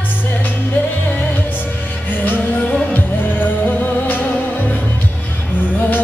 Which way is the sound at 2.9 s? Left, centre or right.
Left.